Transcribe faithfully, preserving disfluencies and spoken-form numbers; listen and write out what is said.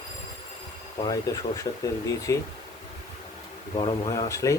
কড়াইতে সর্ষের তেল দিয়েছি, গরম হয়ে আসলেই।